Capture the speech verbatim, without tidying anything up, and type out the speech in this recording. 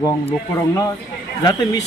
এবং lukurokno jate.